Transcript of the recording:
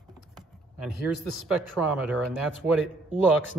And here's the spectrometer, and that's what it looks.